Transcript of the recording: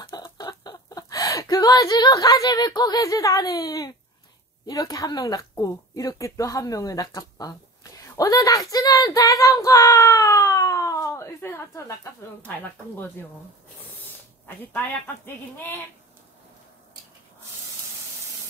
그걸 지금까지 믿고 계시다니. 이렇게 한 명 낚고 이렇게 또 한 명을 낚았다. 오늘 낚시는 대성공! 일생하천 낚았으면 다 낚은 거지요. 아직 다이아 깍지기님.